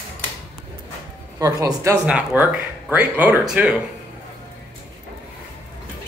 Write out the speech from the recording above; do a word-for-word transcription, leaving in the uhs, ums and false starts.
Door close does not work. Great motor too.